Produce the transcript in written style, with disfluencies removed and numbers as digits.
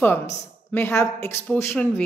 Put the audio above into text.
Firms may have exposure in